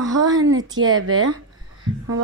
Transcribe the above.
هو هن تيابي. ما.